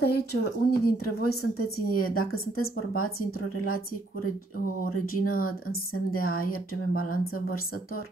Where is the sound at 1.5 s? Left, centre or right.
Left.